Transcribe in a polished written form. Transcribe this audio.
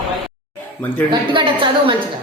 మంచిగా. గట్టిగా చదువు మంచిగా.